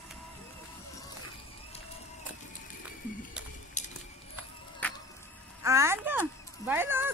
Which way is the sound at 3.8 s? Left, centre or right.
Left.